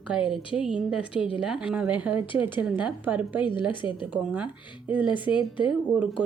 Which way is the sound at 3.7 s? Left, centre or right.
Centre.